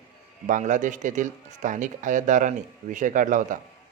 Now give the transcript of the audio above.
बांगलादेश तेथील स्थानिक आयातदारांनी विषय काढला होता.